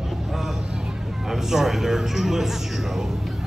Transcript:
I'm sorry, there are two lists, you know.